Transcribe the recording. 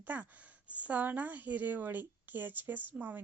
ಅಂತ ಸಹನಾ ಹಿರೇಹೊಳಿ, KHPS ಮಾವಿನ.